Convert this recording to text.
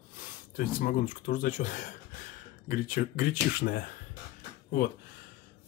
То есть самогоночка тоже зачет. Гречишная. Вот.